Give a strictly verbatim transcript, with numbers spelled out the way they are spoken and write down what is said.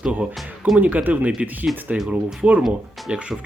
Того комунікативний підхід та ігрову форму, якщо.